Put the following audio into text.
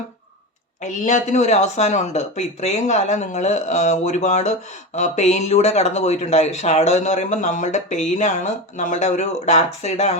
എല്ലാത്തിനും ഒരു അവസാനമുണ്ട്. അപ്പോൾ ഇത്രയും കാലം നിങ്ങൾ ഒരുപാട് പെയിനിലൂടെ കടന്നു പോയിട്ടുണ്ടായി. ഷാഡോ എന്ന് പറയുമ്പോൾ നമ്മളുടെ പെയിനാണ്, നമ്മളുടെ ഒരു ഡാർക്ക് സൈഡാണ്.